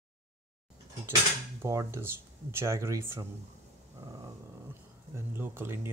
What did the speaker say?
We just bought this jaggery from a local Indian.